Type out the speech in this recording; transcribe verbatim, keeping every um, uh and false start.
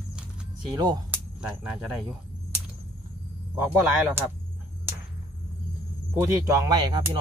สี่โลได้น่าจะได้อยู่ ออกบ่หลายหรอกครับ ผู้ที่จองไว้ครับพี่น้อง